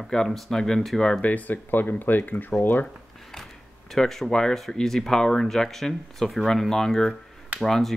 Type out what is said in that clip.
I've got them snugged into our basic plug and play controller. Two extra wires for easy power injection, so if you're running longer runs, you